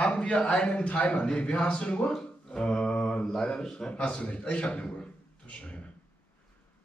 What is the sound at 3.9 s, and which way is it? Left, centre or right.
Speech, left.